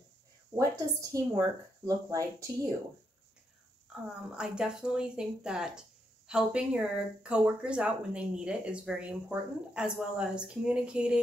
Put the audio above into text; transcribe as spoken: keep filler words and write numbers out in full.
What does teamwork look like to you? Um, I definitely think that helping your coworkers out when they need it is very important, as well as communicating.